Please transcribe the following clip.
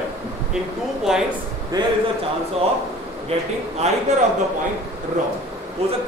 In 2 points there is a chance of getting either of the point wrong. हो सकता।